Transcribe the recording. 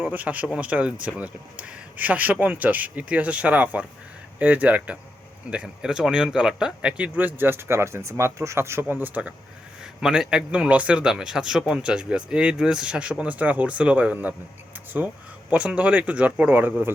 কত? 750 টাকা দিচ্ছে আপনাদেরকে, 750, ইতিহাসের সারা অফার। এই যে আরেকটা দেখেন, এটা হচ্ছে অনিয়ন কালারটা, একই dress just colour change, মাত্র 750 টাকা, মানে একদম লসের দামে 750 বিয়াস। এই ড্রেস 750 টাকা হোলসেলও পাবেন না আপনি। সো পছন্দ হলে একটু ঝটপট অর্ডার করে ফেলতে।